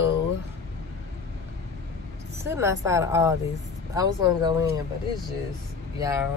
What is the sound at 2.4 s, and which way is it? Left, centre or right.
Speech, centre.